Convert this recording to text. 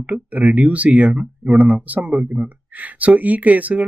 Reduce ചെയ്യാണ് ഇവിടെ നമുക്ക് സംഭവിക്കുന്നത്. സോ ഈ കേസുകൾ.